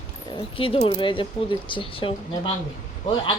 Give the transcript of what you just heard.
কি ধরবে? এই যে পু দিচ্ছে। না, ভাঙবে। ওই।